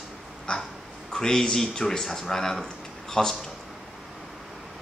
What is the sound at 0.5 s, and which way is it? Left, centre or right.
Dog, left.